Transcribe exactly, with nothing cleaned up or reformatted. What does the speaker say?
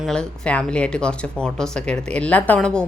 ഞങ്ങൾ ഫാമിലിയായിട്ട് കുറച്ച് ഫോട്ടോസൊക്കെ എടുത്ത് എല്ലാ തവണ പോകുമ്പോൾ.